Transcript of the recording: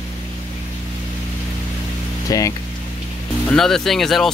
Tank. Another thing is that